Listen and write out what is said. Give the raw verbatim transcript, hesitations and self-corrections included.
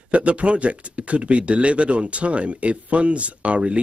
That the project could be delivered on time if funds are released.